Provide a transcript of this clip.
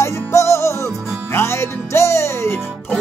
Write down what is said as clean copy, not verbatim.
Above, night and day.